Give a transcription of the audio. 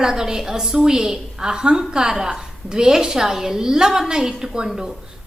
ಒಳಗಡೆ ಅಸೂಯೆ, ಅಹಂಕಾರ, ದ್ವೇಷ ಎಲ್ಲವನ್ನ ಇಟ್ಟುಕೊಂಡು.